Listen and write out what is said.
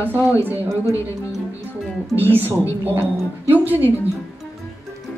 이제 얼굴 이름이 미소. 미소. 입니다. 용준이는요?